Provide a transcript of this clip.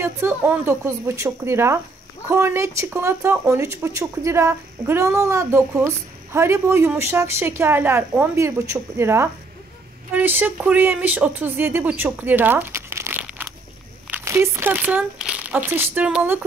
Fiyatı 19,5 lira. Kornet çikolata 13,5 lira. Granola 9. Haribo yumuşak şekerler 11,5 lira. Karışık kuru yemiş 37,5 lira. Fiskat'ın atıştırmalık